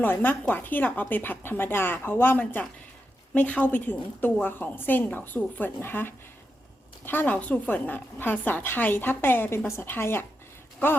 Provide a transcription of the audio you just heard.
ร่อยมากกว่าที่เราเอาไปผัดธรรมดา เพราะว่ามันจะ ไม่เข้าไปถึงตัวของเส้นเหลาสู่เฟินนะคะ ถ้าเหลาสู่เฟินอะภาษาไทยถ้าแปลเป็นภาษาไทยอะ ก็